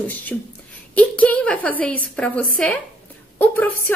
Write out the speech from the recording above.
E quem vai fazer isso para você? O profissional.